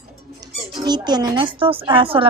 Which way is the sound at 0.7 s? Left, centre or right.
Centre.